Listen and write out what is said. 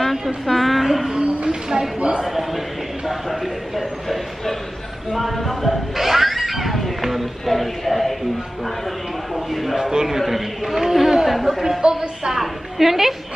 Sasán. Store ne'e. Oversize. You want this?